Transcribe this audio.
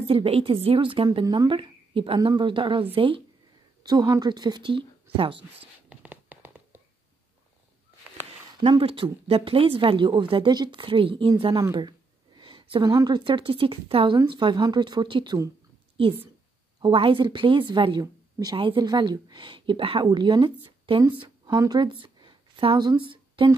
بقية ال zeros جنب ال number، يبقى ال number ده اقرا إزاي؟ 250,000. Number 2, the place value of the digit 3 in the number 736,542 is. هو عايز ال place value مش عايز ال value، يبقى هقول units، tens، hundreds، thousands، ten.